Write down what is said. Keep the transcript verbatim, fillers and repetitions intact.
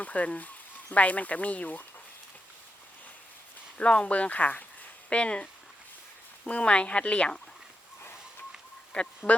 เพิ่นใบมันก็มีอยู่ ลองเบิ่งค่ะ เป็นมือใหม่หัดเลี้ยงก็เบิ่ง